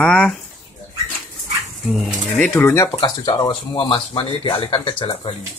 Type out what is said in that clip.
Ini dulunya bekas cucak rawa semua Mas, cuman ini dialihkan ke Jalak Bali.